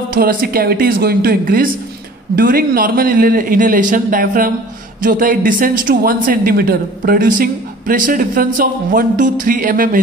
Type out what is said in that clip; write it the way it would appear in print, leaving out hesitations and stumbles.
Thoracic cavity is going to increase. During normal inhalation, diaphragm जो होता है descends to 1 centimeter, producing pressure difference of 1 to 3 mmHg.